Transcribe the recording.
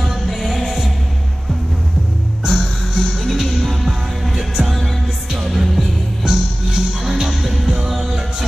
When you read my mind, get down and discover me. I'm an open door, let you.